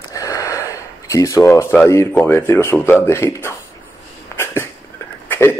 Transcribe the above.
Quiso hasta ir convertir al sultán de Egipto. ¿Qué?